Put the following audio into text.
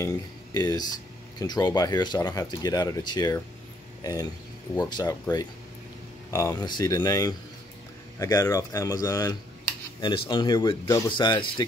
Is controlled by here, so I don't have to get out of the chair, and it works out great. Let's see the name. I got it off Amazon, and it's on here with double-sided sticky.